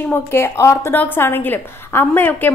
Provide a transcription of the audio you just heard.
ഒക്കെ ഓർത്തഡോക്സ് ആണെങ്കിലും അമ്മയൊക്കെ.